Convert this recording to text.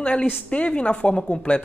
Ela esteve na forma completa.